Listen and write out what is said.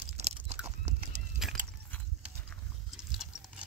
(no speech)